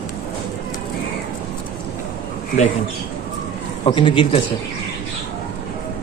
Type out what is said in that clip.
দেখেন ও কিন্তু গিলতেছে।